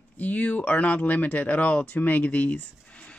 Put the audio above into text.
You are not limited at all to make these.